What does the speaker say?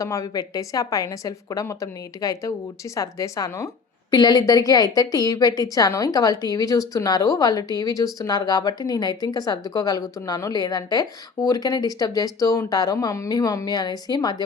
అవి పెట్టేసి ఆ పైన సెల్ఫ్ కూడా మొత్తం నీట్గా అయితే ఊడ్చి సర్దేశాను. పిల్లలిద్దరికీ అయితే టీవీ పెట్టిచ్చాను. ఇంకా వాళ్ళు టీవీ చూస్తున్నారు. వాళ్ళు టీవీ చూస్తున్నారు కాబట్టి నేనైతే ఇంకా సర్దుకోగలుగుతున్నాను. లేదంటే ఊరికనే డిస్టర్బ్ చేస్తూ ఉంటారు మమ్మీ మమ్మీ అనేసి. మధ్య.